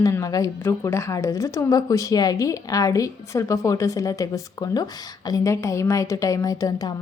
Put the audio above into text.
ನನ್ನ ಮಗ ಇಬ್ಬರು ಕೂಡ ಆಡಿದ್ರು. ತುಂಬ ಖುಷಿಯಾಗಿ ಆಡಿ ಸ್ವಲ್ಪ ಫೋಟೋಸ್ ಎಲ್ಲ ತೆಗೆಸ್ಕೊಂಡು ಅಲ್ಲಿಂದ ಟೈಮ್ ಆಯಿತು, ಟೈಮ್ ಆಯಿತು ಅಂತ.